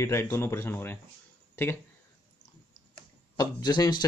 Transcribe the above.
Right दोनों operation हो रहे हैं, ठीक है। अब जैसे।